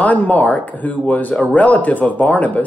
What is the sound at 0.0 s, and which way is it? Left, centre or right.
Speech, left.